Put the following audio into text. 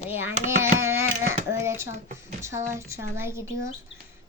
Yani öyle çala çala gidiyoruz.